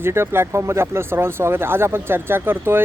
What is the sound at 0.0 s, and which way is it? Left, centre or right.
Speech, right.